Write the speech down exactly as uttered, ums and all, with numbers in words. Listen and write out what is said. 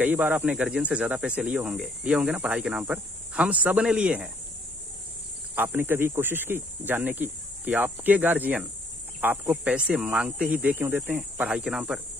कई बार आपने गार्जियन से ज्यादा पैसे लिए होंगे, लिए होंगे ना पढ़ाई के नाम पर, हम सब ने लिए हैं। आपने कभी कोशिश की जानने की कि आपके गार्जियन आपको पैसे मांगते ही दे क्यों देते हैं पढ़ाई के नाम पर?